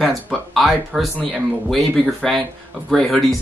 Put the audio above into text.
But I personally am a way bigger fan of gray hoodies.